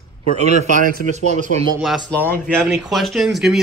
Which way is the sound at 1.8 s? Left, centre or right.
Centre.